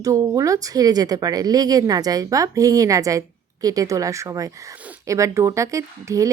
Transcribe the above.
ডোগুলো ছেড়ে যেতে পারে, লেগে না যায় বা ভেঙে না যায় কেটে তোলার সময়। এবার ডোটাকে ঢেলে।